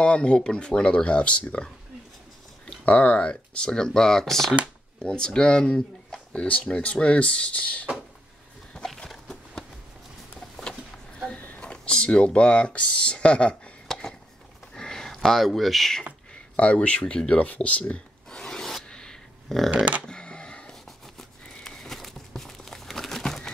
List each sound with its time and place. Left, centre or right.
0.0 s speech: centre
2.8 s speech: left; by 4.6 s centre
5.0 s speech: centre
8.7 s a sound: centre
11.3 s a sound: left
11.6 s speech: centre
13.8 s a sound: centre
14.8 s speech: centre
16.5 s speech: left
17.5 s filing: left
19.7 s speech: right
20.0 s a sound: centre